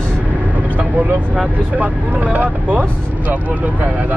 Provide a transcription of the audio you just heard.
140. 140 lewat, bos. 20 gak.